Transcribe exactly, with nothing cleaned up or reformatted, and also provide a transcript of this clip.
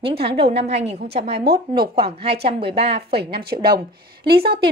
Những tháng đầu năm hai nghìn không trăm hai mươi mốt nộp khoảng hai trăm mười ba phẩy năm triệu đồng. Lý do tiền.